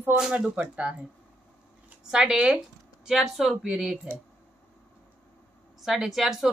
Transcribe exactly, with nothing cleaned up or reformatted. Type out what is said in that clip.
Phone में दुपट्टा है। साढ़े चार सौ रुपये रेट है, साढ़े चार सौ।